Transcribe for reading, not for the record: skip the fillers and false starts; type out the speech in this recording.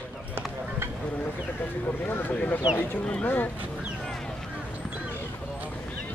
Pero no es que te casi corriendo, porque lo que han dicho no es nada.